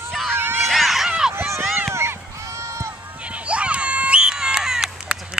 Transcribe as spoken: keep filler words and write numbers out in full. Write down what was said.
That's a good.